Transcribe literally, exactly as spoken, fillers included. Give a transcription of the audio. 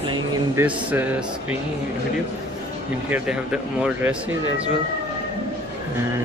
Playing in this uh, screen video, and here they have the more dresses as well. And